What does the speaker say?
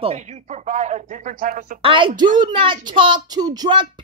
You provide a different type of support. I do not talk to drug